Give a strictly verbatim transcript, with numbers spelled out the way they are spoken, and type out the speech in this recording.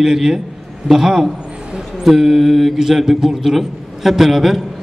İleriye daha e, güzel bir Burdur'u hep beraber.